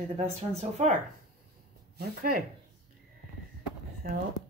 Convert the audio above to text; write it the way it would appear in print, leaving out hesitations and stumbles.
The best one so far. Okay. So.